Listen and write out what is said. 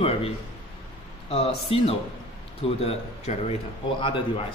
Signal to the generator or other device.